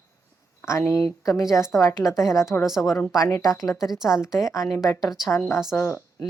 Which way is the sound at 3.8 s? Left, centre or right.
Centre.